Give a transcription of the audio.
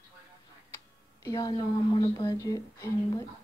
Y'all know I'm on a budget, and what?